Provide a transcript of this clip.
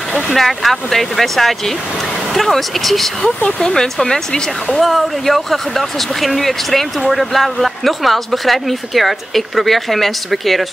Op naar het avondeten bij Saji. Trouwens, ik zie zoveel comments van mensen die zeggen: wow, de yoga gedachten beginnen nu extreem te worden, bla bla bla. Nogmaals, begrijp me niet verkeerd. Ik probeer geen mensen te bekeren.